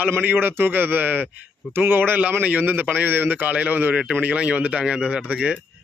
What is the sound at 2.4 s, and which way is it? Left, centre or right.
A man's voice, right.